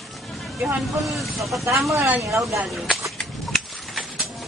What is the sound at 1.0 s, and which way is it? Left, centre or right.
Speech, centre.